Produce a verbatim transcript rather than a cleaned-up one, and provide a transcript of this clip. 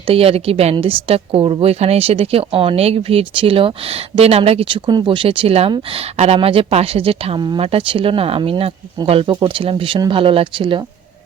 আর কি ব্যান্ডেজটা করব। এখানে এসে দেখি অনেক ভিড় ছিল। দেন আমরা কিছুক্ষণ বসেছিলাম, আর আমার যে পাশে যে ঠাম্মাটা ছিল না, আমি না গল্প করছিলাম, ভীষণ ভালো লাগছিল।